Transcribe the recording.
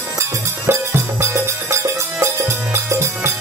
(no speech)